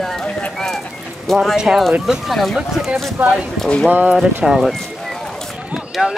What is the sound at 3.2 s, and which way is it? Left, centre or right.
Speech, right.